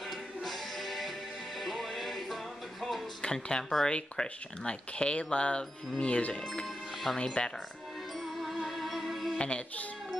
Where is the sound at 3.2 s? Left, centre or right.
Left.